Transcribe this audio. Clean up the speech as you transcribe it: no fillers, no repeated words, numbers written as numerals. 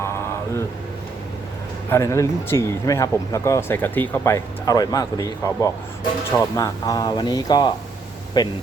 อะไรนะลิ้นจี่ใช่ไหมครับผมแล้วก็ใส่กะทิเข้าไปอร่อยมากตัวนี้ขอบอกผมชอบมากวันนี้ก็ เป็น